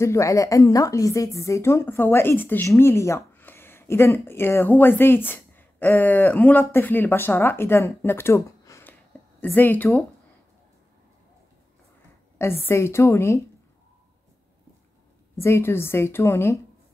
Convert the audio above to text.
يدل على أن لزيت الزيتون فوائد تجميلية. إذا هو زيت ملطف للبشرة. إذا نكتب زيت الزيتون، زيت الزيتون.